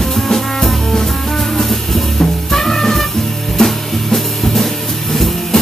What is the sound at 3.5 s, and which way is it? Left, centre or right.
Drum kit, centre.